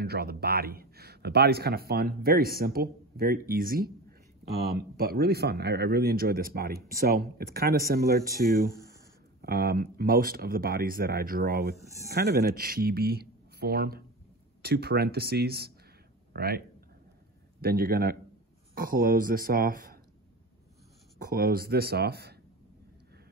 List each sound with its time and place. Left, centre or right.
0.0 s a man's voice: right
21.2 s speech: right